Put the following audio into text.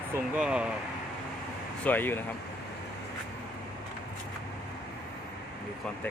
ทรงก็ สวยอยู่นะครับ มีความแตก